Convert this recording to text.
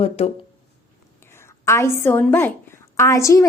હતો. આઈ સોનબાઈ આજીવન.